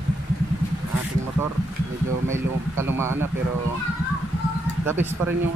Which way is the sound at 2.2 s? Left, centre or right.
Centre.